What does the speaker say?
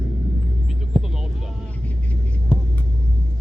밑도 끝도 나옵시다.